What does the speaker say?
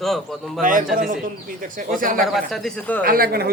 তো প্রথমবার বাচ্চা দিছে। নতুন দেখছে। প্রথমবার বাচ্চা দিছে তো। আর লাগবে না।